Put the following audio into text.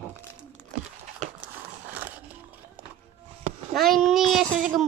Nah, ini guys,